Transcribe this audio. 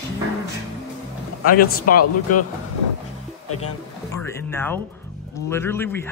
Huge. I get spot Luca again. All right, and now literally we